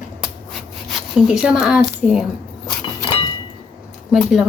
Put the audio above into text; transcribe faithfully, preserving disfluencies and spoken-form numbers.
Hindi siya maasim. Madilaw.